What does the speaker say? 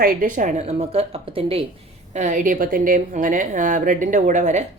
Side ഡിഷാണ് നമുക്ക് അപ്പത്തിന്റെയും ഇടിയപ്പത്തിന്റെയും അങ്ങനെ ബ്രെഡിന്റെ കൂടെ വരെ.